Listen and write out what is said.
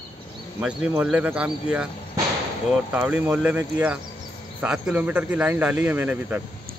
मछली मोहल्ले में काम किया और तावड़ी मोहल्ले में किया। 7 किलोमीटर की लाइन डाली है मैंने अभी तक।